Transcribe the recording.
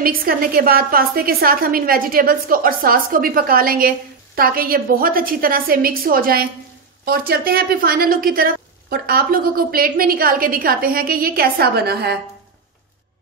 Mix करने के बाद पास्ते के साथ हम इन वेजिटेबल्स को और सॉस को भी पका लेंगे ताकि ये बहुत अच्छी तरह से मिक्स हो जाएं। और चलते हैं फिर फाइनल लुक की तरफ और आप लोगों को प्लेट में निकाल के दिखाते हैं कि ये कैसा बना है।